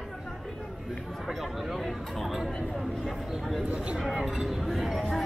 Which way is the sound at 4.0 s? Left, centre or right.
Centre.